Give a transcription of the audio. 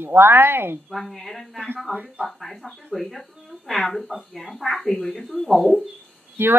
Why? Và ngài Ananda có hỏi Đức Phật tại sao cái vị đó cứ lúc nào Đức Phật giảng pháp thì vị đó cứ ngủ. You